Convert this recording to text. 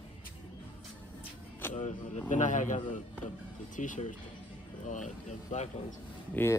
So then I had got the t-shirts, the black ones. Yeah.